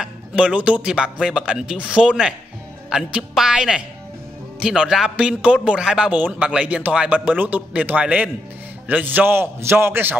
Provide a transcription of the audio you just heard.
Bluetooth thì bác về bác ấn chữ phone này, ấn chữ Pi này, thì nó ra pin code 1234. Bác lấy điện thoại bật Bluetooth điện thoại lên, rồi do cái 6.